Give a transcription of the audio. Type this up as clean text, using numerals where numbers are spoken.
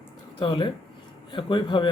তাহলে একইভাবে।